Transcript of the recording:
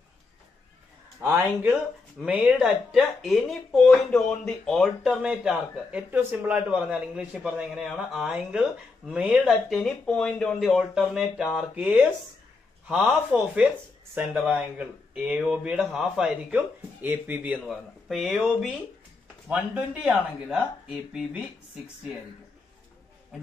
Angle made at any point on the alternate arc. ഏറ്റവും simple ആയിട്ട് പറഞ്ഞാൽ, ഇംഗ്ലീഷിൽ പറഞ്ഞാൽ എങ്ങനെയാണ്? Angle made at any point on the alternate arc is half of its centre angle. AOBയുടെ half ആയിരിക്കും APB എന്ന് പറയുന്നത്. അപ്പൊ AOB 120 ആണെങ്കിൽ APB 60 ആയിരിക്കും.